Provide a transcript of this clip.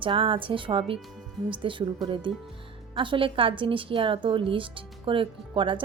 যা আছে সবই মুছতে শুরু করে দিই। আসলে কাজ জিনিস কি আর অত লিস্ট করে করা যায়?